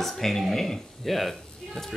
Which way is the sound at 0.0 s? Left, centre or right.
Centre.